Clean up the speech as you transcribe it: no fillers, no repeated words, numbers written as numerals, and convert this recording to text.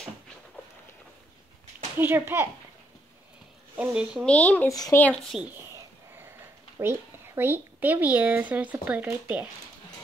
Here's your pet. And his name is Fancy. Wait, wait, there he is. There's a bird right there.